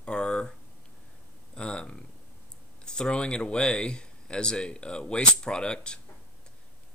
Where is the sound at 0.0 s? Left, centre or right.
Centre.